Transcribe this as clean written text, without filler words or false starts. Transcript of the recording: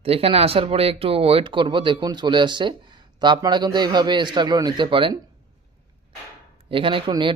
তো এখানে আসার পরে একটু ওয়েট করব, দেখুন চলে আসছে। তো আপনারা কিন্তু এইভাবে স্টারগুলো নিতে পারেন। এখানে একটু নেট।